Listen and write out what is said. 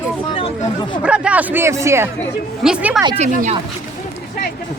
Продажные все. Не снимайте меня.